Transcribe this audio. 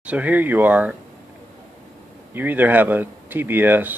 So here you are. You either have a TBS